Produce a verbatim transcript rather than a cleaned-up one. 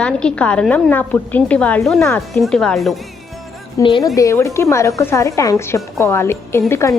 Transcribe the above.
దానికి కారణం నా పుట్టింటి వాళ్ళు, నా అత్తింటి వాళ్ళు. నేను దేవుడికి మరొకసారి thanks చెప్పుకోవాలి, ఎందుకంటే.